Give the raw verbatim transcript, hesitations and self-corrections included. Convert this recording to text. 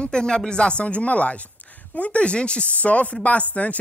Impermeabilização de uma laje. Muita gente sofre bastante.